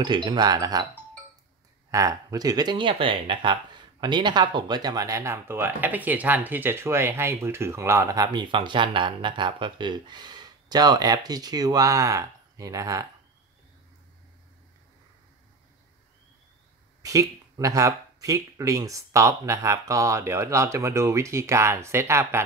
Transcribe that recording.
มือถือขึ้นมานะครับ มือถือก็จะเงียบไปเลยนะครับ วันนี้นะครับผมก็จะมาแนะนำตัวแอปพลิเคชันที่จะช่วยให้มือถือของเรานะครับ มีฟังก์ชันนั้นนะครับ ก็คือ เจ้าแอปที่ชื่อว่านี่นะฮะ Pick นะครับ Pick Ring Stop นะครับ ก็เดี๋ยวเราจะมาดูวิธีการ setup กัน